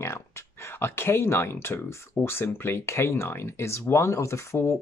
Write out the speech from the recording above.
Out. A canine tooth, or simply canine, is one of the four